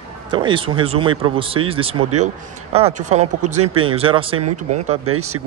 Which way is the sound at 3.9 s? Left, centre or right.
Centre.